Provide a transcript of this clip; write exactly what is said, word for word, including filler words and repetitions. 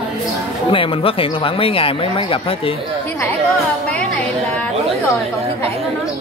Cái này mình phát hiện là khoảng mấy ngày mới mới gặp hả chị? Thi thể của bé này là thúi rồi, còn thi thể của nó.